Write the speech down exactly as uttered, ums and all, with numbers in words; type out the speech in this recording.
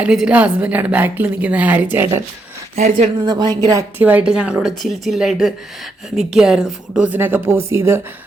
ചേച്ചിയുടെ ഹസ്ബൻഡാണ് ബാക്കിൽ നിൽക്കുന്ന ഹാരി ചേട്ടൻ. ഹാരി ചേട്ടൻ നിന്ന് ഭയങ്കര ആക്റ്റീവായിട്ട് ഞങ്ങളോട് ചിൽ ചില്ലായിട്ട് നിൽക്കുകയായിരുന്നു. ഫോട്ടോസിനൊക്കെ പോസ്റ്റ് ചെയ്ത്.